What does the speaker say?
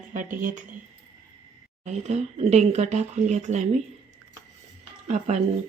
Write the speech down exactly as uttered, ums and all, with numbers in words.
वाटी घेतली. इथं डिंक टाकून घेतला आहे मी. आपण.